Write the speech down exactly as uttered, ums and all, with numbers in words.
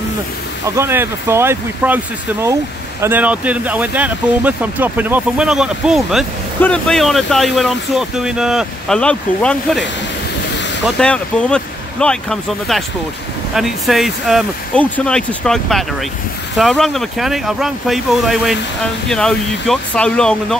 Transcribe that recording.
I got there for five, we processed them all, and then I did them. I went down to Bournemouth, I'm dropping them off, and when I got to Bournemouth, couldn't be on a day when I'm sort of doing a, a local run, could it? Got down to Bournemouth, light comes on the dashboard, and it says um, alternator stroke battery. So I rung the mechanic, I rung people, they went, and you know, you got so long and not